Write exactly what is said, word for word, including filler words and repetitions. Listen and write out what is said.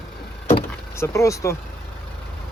Це просто.